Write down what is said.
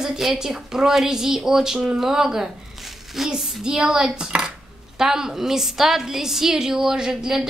Этих прорезей очень много и сделать там места для сережек, для